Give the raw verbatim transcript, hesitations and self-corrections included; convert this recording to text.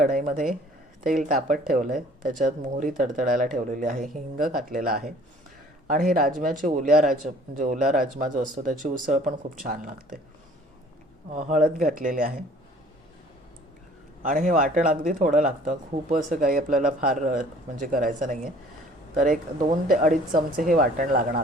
कढईमध्ये तेल तापत ठेवलं आहे, त्याच्यात मोहरी तडतडायला ठेवलेली आहे, हिंग घातलेला आहे आणि हे राजम्याचे ओल्या राज म्हणजे ओला राजमा जो असतो त्याची उसळ पण खूप छान लागते. हळद घातलेली आहे आणि हे वाटण अगदी थोडं लागतं, खूप असं काही आपल्याला फार म्हणजे करायचं नाही आहे. तर एक दोन ते अडीच चमचे हे वाटण लागणार.